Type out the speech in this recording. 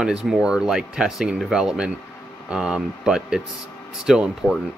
Is more like testing and development, but it's still important.